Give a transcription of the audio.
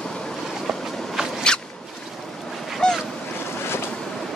(no speech)